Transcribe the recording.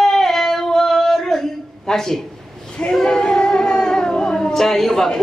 세월은 다시. 자, 이거 봐.